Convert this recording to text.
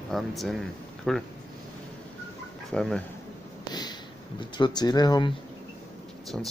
Wahnsinn, cool. Freue mich. Ich will zwar Zähne haben, sonst.